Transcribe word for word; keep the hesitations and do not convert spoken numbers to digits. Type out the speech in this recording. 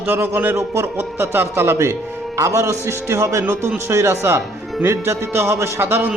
জনগণের উপর অত্যাচার চালাবে। আবারও সৃষ্টি হবে নতুন স্বৈরাচার, নির্যাতিত হবে সাধারণ।